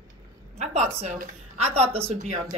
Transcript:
I thought so. I thought this would be on